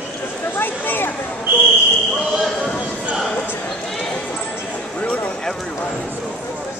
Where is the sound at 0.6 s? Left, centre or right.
Left.